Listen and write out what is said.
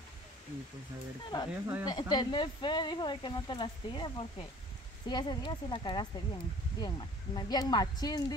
Y pues a ver, Pero tené fe, dijo, de que no te las tire, porque sí, ese día sí la cagaste bien, bien, bien machín.